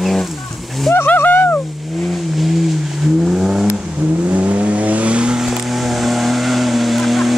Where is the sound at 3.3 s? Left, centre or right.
Centre.